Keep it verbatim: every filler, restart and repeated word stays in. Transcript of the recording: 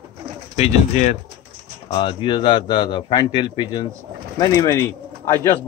Pigeons here. Uh, these are the, the, the fantail pigeons. Many, many. I just